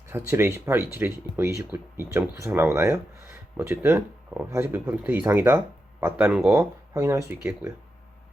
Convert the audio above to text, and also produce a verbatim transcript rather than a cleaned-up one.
사십칠에 이십팔, 이십칠에 이십구, 이 점 구사 나오나요? 어쨌든 어, 사십이 퍼센트 이상이다. 맞다는 거 확인할 수 있겠고요.